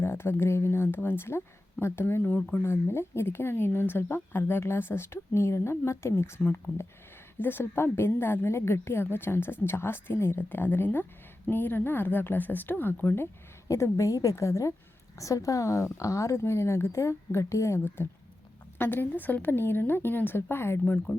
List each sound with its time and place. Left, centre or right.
0.0 s speech: left
7.4 s speech: left
13.7 s a woman's voice: left